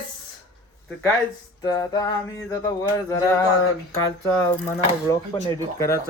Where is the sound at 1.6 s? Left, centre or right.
Centre.